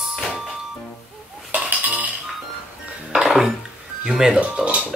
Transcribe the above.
これ夢だったわ、これ。